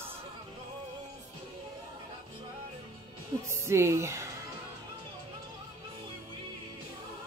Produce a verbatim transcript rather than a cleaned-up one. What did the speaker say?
Let's see.